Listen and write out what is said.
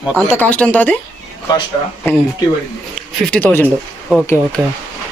అంత కాస్ట్ ఎంత అది? కాస్ట్ 50 పడింది. 50,000. Okay okay.